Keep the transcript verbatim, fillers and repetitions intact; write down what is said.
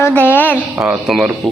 দের। হ্যাঁ, তোমার।